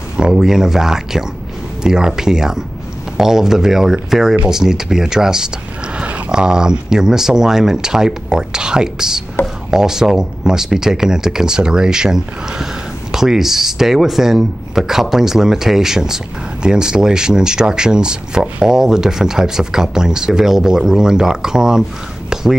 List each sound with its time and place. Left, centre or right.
0.2 s speech: centre
5.9 s speech: centre
22.3 s whispering: centre